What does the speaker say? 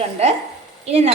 ഉണ്ട്. ഇനി.